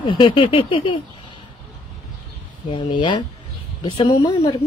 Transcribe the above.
Yummy, ya? Bisa mo, Mama.